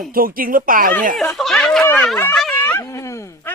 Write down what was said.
ถูกจริงหรือเปล่าเนี่ย